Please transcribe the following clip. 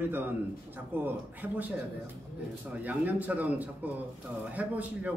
자꾸 해보셔야 돼요. 그래서 양념처럼 자꾸 해보시려고.